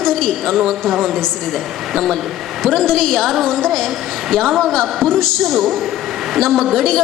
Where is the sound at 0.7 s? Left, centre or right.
Centre.